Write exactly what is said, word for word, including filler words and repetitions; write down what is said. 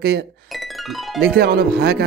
लेख्दै आउनु भएका।